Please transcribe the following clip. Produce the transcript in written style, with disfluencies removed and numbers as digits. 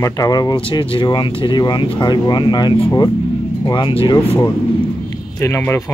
নাম্বারটা আবার বলছি, 01315194104। এই নম্বরে ফোন।